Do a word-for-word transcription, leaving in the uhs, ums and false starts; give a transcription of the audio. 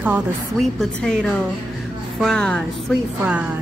Called the sweet potato fries, sweet fries.